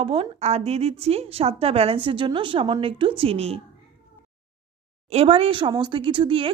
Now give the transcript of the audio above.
লবণ আর দিয়ে দিচ্ছি স্বাদটা ব্যালেন্সের জন্য সামান্য একটু চিনি। এবারে সমস্ত কিছু দিয়ে